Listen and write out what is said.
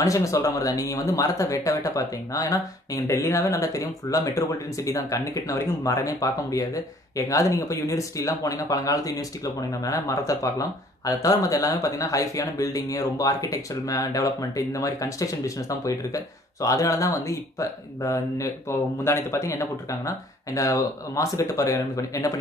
மனுஷங்க சொல்கிற மாதிரி தான். நீங்கள் வந்து மரத்தை வெட்ட வெட்ட பார்த்தீங்கன்னா, ஏன்னா நீங்கள் டெல்லினாவே நல்லா தெரியும், ஃபுல்லாக மெட்ரோபாலிட்டன் சிட்டி தான், கண்ணு கெட்டின வரைக்கும் மரமே பார்க்க முடியாது. எங்காவது நீங்கள் போய் யூனிவர்சிட்டிலாம் போனீங்கன்னா, பழங்காலத்து யூனிவர்சிட்டிக்குள்ள போனீங்கன்னா வேணா மரத்தை பார்க்கலாம். அதை தவிர மற்ற எல்லாமே பார்த்தீங்கன்னா ஹைஃபியான பில்டிங்கு, ரொம்ப ஆர்கிடெக்சரல் டெவலப்மெண்ட், இந்த மாதிரி கன்ஸ்ட்ரக்ஷன் பிஸ்னஸ் தான் போயிட்டு இருக்கு. ஸோ அதனால தான் வந்து இப்போ முந்தானத்தை பார்த்தீங்கன்னா என்ன போட்டிருக்காங்கன்னா, இந்த மாசு கட்டுப்பாடு என்ன பண்ணி.